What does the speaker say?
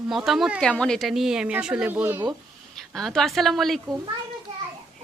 মতামত কেমন এটা নিয়ে আমি আসলে বলবো। তো আসসালামু আলাইকুম।